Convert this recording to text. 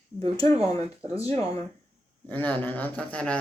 Był czerwony, to teraz zielony. No dobra, no to teraz.